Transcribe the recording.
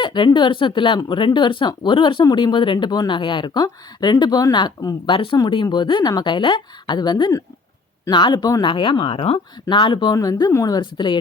2 வருஷத்தில் 2 வருஷம், ஒரு வருஷம் முடியும் போது 2 பவுன் நகையாக இருக்கும். 2 பவுன் வருஷம் முடியும் போது நம்ம கையில் அது வந்து 4 பவுன் நகையாக மாறும். 4 பவுன் வந்து 3 வருஷத்தில்.